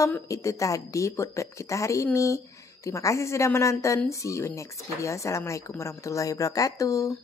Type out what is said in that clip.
Itu tadi food prep kita hari ini. Terima kasih sudah menonton. See you in next video. Assalamualaikum warahmatullahi wabarakatuh.